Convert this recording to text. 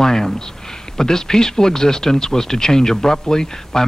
Lands. But this peaceful existence was to change abruptly by